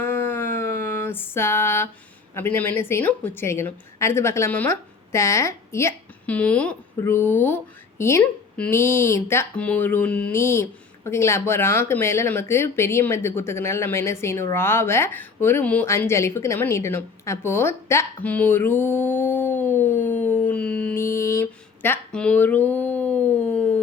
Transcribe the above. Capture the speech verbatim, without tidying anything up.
சா அப்படின்னு நம்ம என்ன செய்யணும்? உச்சரிக்கணும். அடுத்து பார்க்கலாமாம்மா? த ய மு ரு இன் நீ, த முருன்னி. ஓகேங்களா? அப்போ ராக்கு மேலே நமக்கு பெரிய மத்து கொடுத்ததுனால நம்ம என்ன செய்யணும்? ராவை ஒரு மூ அஞ்சு அலிஃபுக்கு நம்ம நீட்டணும். அப்போது த முரு நீ, த முரு.